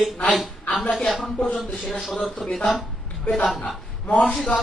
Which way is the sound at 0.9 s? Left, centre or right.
Centre.